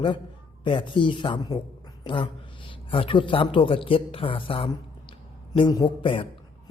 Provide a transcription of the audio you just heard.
นะ 8436 ชุด 3 ตัวกับ 753 168